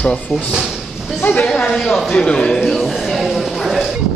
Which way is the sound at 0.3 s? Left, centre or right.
Left.